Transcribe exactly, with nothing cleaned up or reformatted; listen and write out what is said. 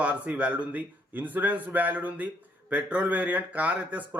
RC valid ఉంది, insurance valid ఉంది. Petrol variant car అయితే.